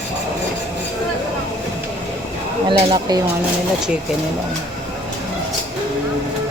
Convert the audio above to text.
Malalaki yung ano nila, chicken nila.